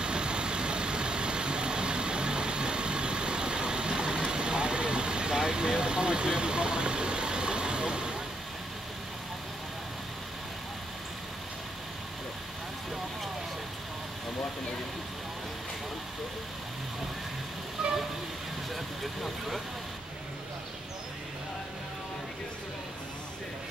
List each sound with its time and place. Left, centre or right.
0.0 s vehicle: right
17.8 s vehicle: right